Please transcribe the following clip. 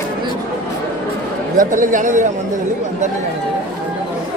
इधर तक जाने देगा मंदिर, अंदर नहीं जाने देगा।